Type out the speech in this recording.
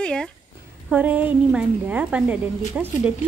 Ya. Hore, ini Manda, Panda dan kita sudah tiba.